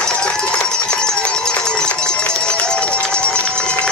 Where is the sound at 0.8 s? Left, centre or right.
Centre.